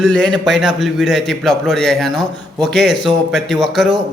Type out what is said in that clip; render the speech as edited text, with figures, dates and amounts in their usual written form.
లేని pineapple video అయితే ఇప్పుడు అప్లోడ్ చేశాను. ఓకే, సో ప్రతి ఒక్కరూ.